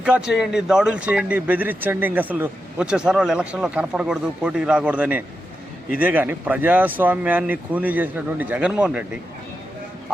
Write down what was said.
ఇంకా చేయండి, దాడులు చేయండి, బెదిరించండి, ఇంక అసలు వచ్చేసారి వాళ్ళు ఎలక్షన్లో కనపడకూడదు, పోటీకి రాకూడదని. ఇదే కానీ ప్రజాస్వామ్యాన్ని కూనీ చేసినటువంటి జగన్మోహన్ రెడ్డి.